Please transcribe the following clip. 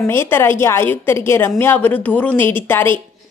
ಸಮೇತರಾಗಿ ಆಯುಕ್ತರಿಗೆ ರಮ್ಯಾ ಅವರು ದೂರು ನೀಡಿದ್ದಾರೆ.